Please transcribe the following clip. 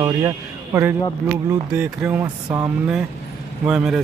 हो रही है। और ये जो आप ब्लू ब्लू देख रहे हो वहाँ सामने, वो है मेरे।